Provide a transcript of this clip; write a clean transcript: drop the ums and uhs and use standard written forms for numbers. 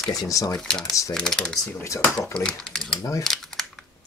Get inside that thing as well and seal it up properly with my knife.